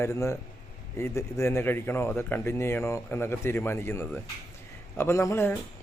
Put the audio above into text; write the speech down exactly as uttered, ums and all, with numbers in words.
മരുന്ന് ഇത് ഇത് തന്നെ കഴിക്കണോ അതോ കണ്ടിന്യൂ ചെയ്യണോ എന്നൊക്കെ തീരുമാനിക്കുന്നത്. അപ്പം നമ്മൾ.